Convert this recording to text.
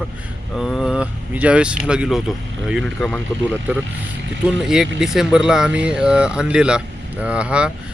मी ज्यावेळेस ह्याला गेलो होतो युनिट क्रमांक 2ला, तर तिथून 1 डिसेंबरला आम्ही आणलेला हा.